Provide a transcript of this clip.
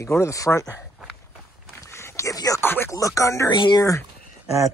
You go to the front, give you a quick look under here at